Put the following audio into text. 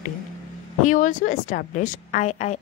He also established